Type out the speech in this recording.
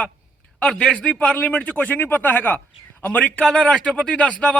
اور دیش دی پارلیمنٹ چ کجھ نہیں پتہ ہیگا۔ امریکہ دا راشٹرپتی دسدا وا۔